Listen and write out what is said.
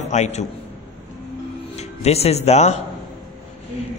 I2. This is the